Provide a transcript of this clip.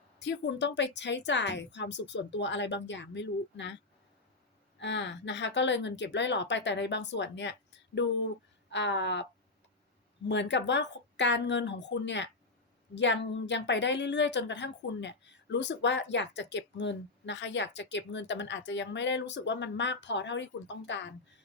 ที่คุณต้องไปใช้จ่ายความสุขส่วนตัวอะไรบางอย่างไม่รู้นะ นะคะ ก็เลยเงินเก็บร่อยหรอไปแต่ในบางส่วนเนี่ยดู เหมือนกับว่าการเงินของคุณเนี่ย ยังไปได้เรื่อยๆ จนกระทั่งคุณเนี่ยรู้สึกว่าอยากจะเก็บเงินนะคะ อยากจะเก็บเงินแต่มันอาจจะยังไม่ได้รู้สึกว่ามันมากพอเท่าที่คุณต้องการ